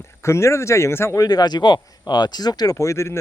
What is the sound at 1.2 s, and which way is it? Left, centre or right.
Speech, left.